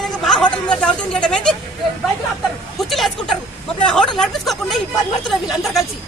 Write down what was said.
మా హోటల్ మీద దౌర్జన్యం చేయడం ఏంటి? బైకులు ఆపుతారు, కుర్చీలు వేసుకుంటారు, మమ్మల్ని హోటల్ నడిపించుకోకుండా ఇబ్బంది పడుతున్నారు వీళ్ళందరూ కలిసి.